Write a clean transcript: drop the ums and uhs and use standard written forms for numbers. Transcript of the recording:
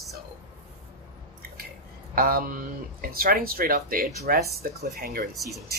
So, okay. And starting straight off, they address the cliffhanger in season